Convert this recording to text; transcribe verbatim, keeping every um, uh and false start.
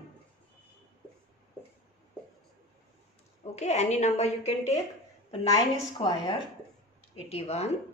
Okay, any number you can take. So nine square eighty-one.